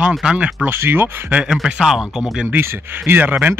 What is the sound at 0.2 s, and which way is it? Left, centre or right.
Speech, right.